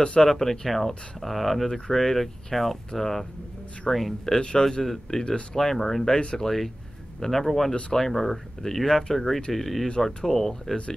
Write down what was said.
To set up an account, under the Create Account screen, it shows you the disclaimer, and basically the number one disclaimer that you have to agree to use our tool is that